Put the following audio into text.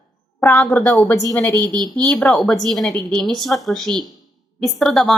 പ്രാകൃത ഉപജീവന രീതി, തീവ്ര ഉപജീവന രീതി, മിശ്രകൃഷി, വിസ്തൃത.